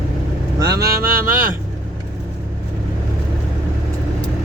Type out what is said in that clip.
มา มา มา มา